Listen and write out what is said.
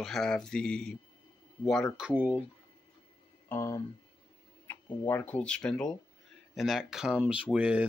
Have the water-cooled spindle, and that comes with